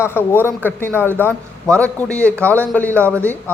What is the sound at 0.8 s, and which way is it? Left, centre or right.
A man's voice, centre.